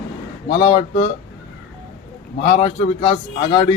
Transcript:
मला वाटतं महाराष्ट्र विकास आघाडी.